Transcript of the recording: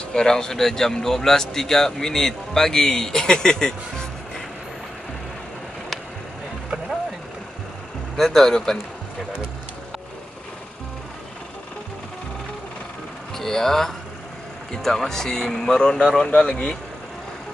Sekarang sudah jam 12.03 minit pagi. Dah tahu depan. Okey ya. Kita masih meronda-ronda lagi.